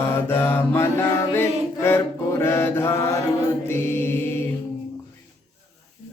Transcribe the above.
ಮನವೇ ಕರ್ಪೂರಧಾರುತಿ.